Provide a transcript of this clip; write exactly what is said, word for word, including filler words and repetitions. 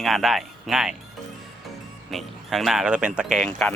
งานได้ง่าย นี่ข้างหน้าก็จะเป็นตะแกรงกัน